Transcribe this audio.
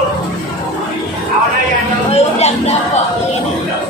Udah, kenapa ini?